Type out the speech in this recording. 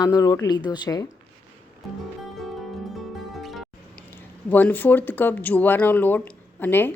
લોટ લીધો છે. 1/4 કપ જુવારનો લોટ અને